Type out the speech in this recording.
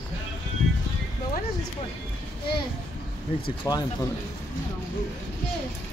But what is this for? Need to climb from it.